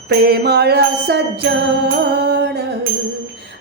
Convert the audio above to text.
प्रेमळ सज्जन.